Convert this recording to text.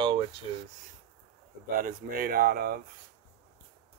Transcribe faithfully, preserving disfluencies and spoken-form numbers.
Which is the bed is made out of.